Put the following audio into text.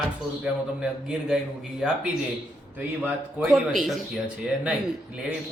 800 રૂપિયાનું તમને ગીર ગાયનું ઘી આપી દે, તો એ વાત કોઈ દિવસ ખોટી છે. શક્ય છે નહીં. એટલે એવી.